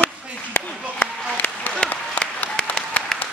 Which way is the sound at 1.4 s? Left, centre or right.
Left.